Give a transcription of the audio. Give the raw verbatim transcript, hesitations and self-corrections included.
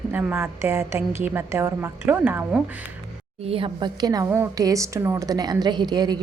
ನಮ್ಮ ಅತ್ತೆ, ತಂಗಿ ಮತ್ತು ಅವ್ರ ಮಕ್ಕಳು, ನಾವು. ಈ ಹಬ್ಬಕ್ಕೆ ನಾವು ಟೇಸ್ಟ್ ನೋಡ್ದೇ, ಅಂದರೆ ಹಿರಿಯರಿಗೆ.